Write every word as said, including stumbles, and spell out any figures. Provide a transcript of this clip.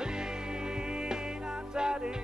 Hlína tady.